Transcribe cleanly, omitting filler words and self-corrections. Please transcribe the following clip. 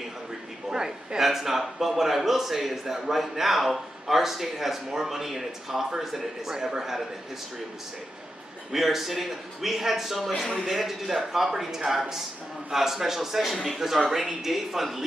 Hungry people. Right, yeah. That's not, but what I will say is that right now, our state has more money in its coffers than it has ever had in the history of the state. We are sitting, we had so much money, they had to do that property tax special session because our rainy day fund